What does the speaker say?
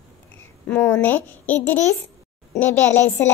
3. Idris Nabi.